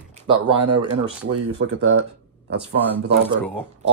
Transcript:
That Rhino inner sleeve, look at that. That's fun. With all the cool.